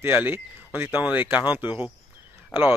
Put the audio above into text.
Allé, on était dans les 40 euros. Alors,